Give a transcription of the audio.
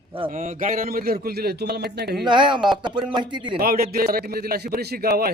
गायरांमध्ये घरकुल दिले, तुम्हाला माहित नाही का हे? नाही, आम्हाला आतापर्यंत माहिती दिली नाही. बावड्यात दिले, मराठीमध्ये दिले, अशी बरीचशी गावं आहेत.